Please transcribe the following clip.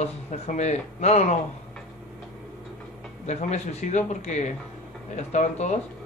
Déjame... No, no, no. Déjame suicidio porque ya estaban todos.